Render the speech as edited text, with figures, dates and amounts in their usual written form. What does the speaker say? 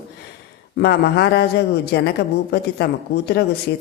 మా మహారాజాకు జనక భూపతి తమ కూతురగు.